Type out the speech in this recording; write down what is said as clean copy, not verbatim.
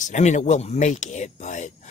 I mean, it will make it, but